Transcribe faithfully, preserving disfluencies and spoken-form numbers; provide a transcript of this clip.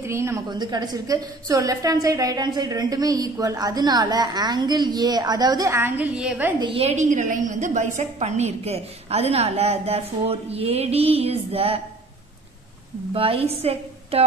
Three நமக்கு வந்து கிடைச்சிருக்கு. So left hand side, right hand side ரெண்டுமே ஈக்குவல். அதனால ஆங்கிள் ஏ, அதாவது ஆங்கிள் ஏவை இந்த ஏடிங்கிற லைன் வந்து பைசெக்ட் பண்ணியிருக்கு. அதனால therefore A D is the bisector.